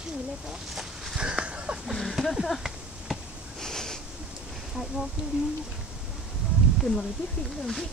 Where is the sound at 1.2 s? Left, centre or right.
Centre.